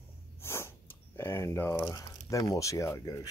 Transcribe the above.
And then we'll see how it goes.